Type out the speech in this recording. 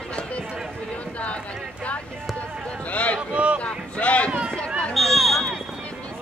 Τα 4 προϊόντα γαλλικά και σιγά σιγά τα παραδοσιακά και στην.